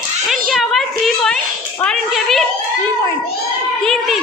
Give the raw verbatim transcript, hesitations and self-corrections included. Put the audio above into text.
इनके हो गए थ्री पॉइंट और इनके भी थ्री पॉइंट, तीन तीन।